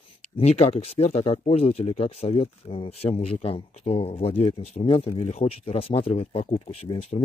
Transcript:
Не как эксперт, а как пользователь и как совет всем мужикам, кто владеет инструментами или хочет, рассматривает покупку себе инструмента.